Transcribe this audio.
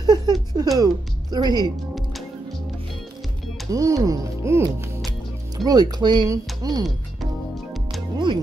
2, 3. Really clean. Really.